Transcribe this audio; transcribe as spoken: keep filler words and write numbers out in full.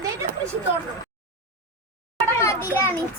കൃഷിത്തോട്ടം. മതിലാണ്.